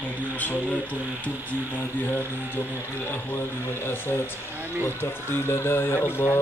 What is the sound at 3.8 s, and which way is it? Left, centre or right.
Speech, left.